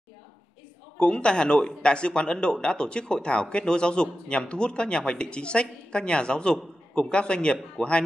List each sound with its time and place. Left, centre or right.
0.9 s speech: left